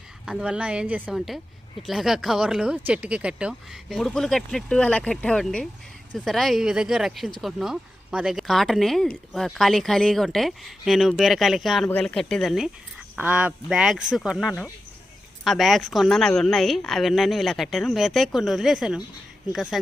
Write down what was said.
అందువల్ల ఏం చేసామంటే ఇట్లాగా కవర్లు చెట్టుకి కట్టాం, ముడుపులు కట్టినట్టు అలా కట్టామండి. చూసారా, ఈ విధంగా రక్షించుకుంటున్నాం. మా దగ్గర కాటనే ఖాళీ ఖాళీగా ఉంటే నేను బీరకాయలకి ఆనపకాయలకి కట్టేదాన్ని. ఆ బ్యాగ్స్ కొన్నాను, అవి ఉన్నాయి, అవి ఉన్నాయని ఇలా కట్టాను. మిగతా కొన్ని వదిలేసాను. ఇంకా.